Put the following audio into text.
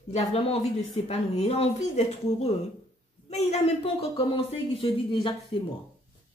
Il a vraiment envie de s'épanouir, il a envie d'être heureux. Mais il n'a même pas encore commencé qu'il se dit déjà que c'est mort.